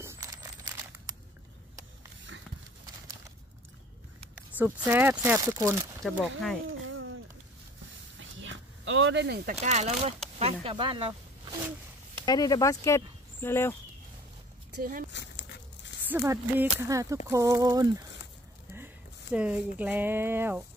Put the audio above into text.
ซุปแซ่บแซ่บทุกคนจะบอกให้ โอ้ได้หนึ่งตะกร้าแล้วเว้ยไปกลับบ้านเรา Carry the basket เร็ว ถือให้ ๆสวัสดีค่ะทุกคน เจออีกแล้ว